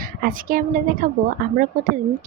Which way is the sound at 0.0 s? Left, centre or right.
Right.